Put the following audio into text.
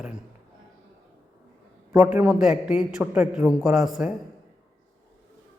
প্লটের মধ্যে একটি ছোট্ট একটি রুম করা আছে।